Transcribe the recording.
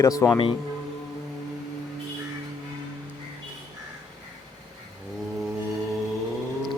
Swamy.